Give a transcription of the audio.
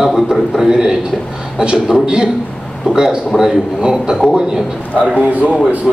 Вы проверяете. Значит, других в Тукаевском районе, ну, такого нет. Организовывая свой.